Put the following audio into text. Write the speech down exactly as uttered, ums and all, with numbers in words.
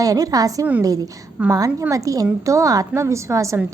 అని రాసి ఉండేది. మాన్యమతి ఎంతో ఆత్మవిశ్వాసంతో.